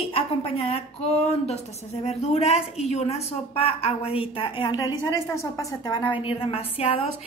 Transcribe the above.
Acompañada con 2 tazas de verduras y una sopa aguadita. Al realizar esta sopa se te van a venir demasiados.